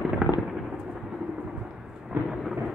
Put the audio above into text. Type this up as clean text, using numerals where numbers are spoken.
(no speech)